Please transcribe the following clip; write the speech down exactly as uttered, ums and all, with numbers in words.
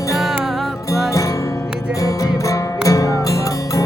না পাই নিজের জীবন।